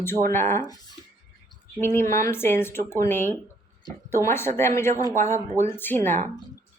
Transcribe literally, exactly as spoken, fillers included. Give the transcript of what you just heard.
বোঝো না, মিনিমাম সেন্সটুকু নেই। তোমার সাথে আমি যখন কথা বলছি না।